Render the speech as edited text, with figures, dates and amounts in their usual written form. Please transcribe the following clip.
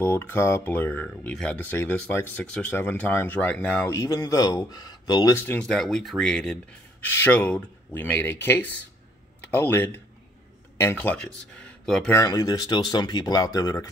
Coupler. We've had to say this like 6 or 7 times right now, even though the listings that we created showed we made a case, a lid, and clutches. So apparently there's still some people out there that are